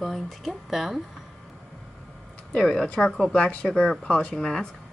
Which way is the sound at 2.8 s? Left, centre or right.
Centre.